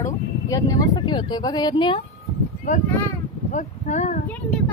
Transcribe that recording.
यज्ञ मस्त खेळतोय बघ, यज्ञ बघ बघ. हा.